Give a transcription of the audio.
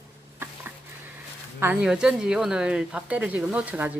아니, 어쩐지 오늘 밥때를 지금 놓쳐가지고.